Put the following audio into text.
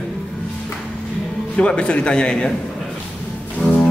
Coba besok ditanyain ya.